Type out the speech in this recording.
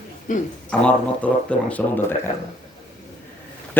আমার মতো রক্ত মাংসের মধ্যে দেখা যায়।